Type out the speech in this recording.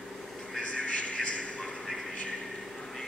Dumnezeu știe să poarte de grijă. Amin.